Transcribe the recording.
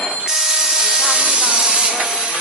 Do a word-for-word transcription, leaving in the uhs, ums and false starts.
감사합니다.